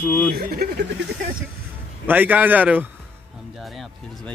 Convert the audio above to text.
भाई कहाँ जा रहे हो? हम जा रहे हैं अप हिल्स भाई।